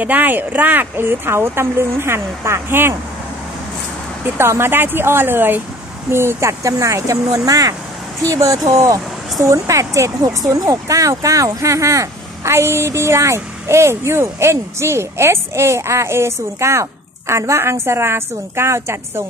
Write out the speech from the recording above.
ได้รากหรือเถาตำลึงหั่นตากแห้ง ติดต่อมาได้ที่อ้อเลย มีจัดจำหน่ายจำนวนมากที่เบอร์โทร 0876069955 ID Line AUNGSARA 09 อ่านว่าอังสรา 09 จัดส่ง